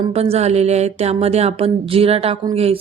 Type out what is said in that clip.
पण झालेले आहे. त्यामध्ये आपण जिरा टाकून घ्यायचं.